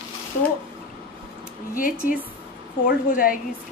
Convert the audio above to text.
तो ये चीज़ फोल्ड हो जाएगी इसकी।